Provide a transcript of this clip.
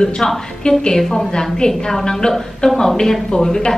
Lựa chọn, thiết kế form dáng thể thao năng động, tông màu đen phối với cả.